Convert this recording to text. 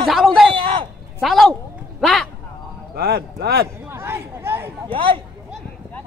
Sao luôn đi. Sao luôn. Ra. Lên, lên.